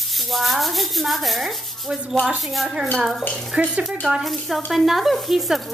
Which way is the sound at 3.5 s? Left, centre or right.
Right.